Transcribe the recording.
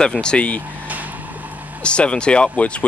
70 upwards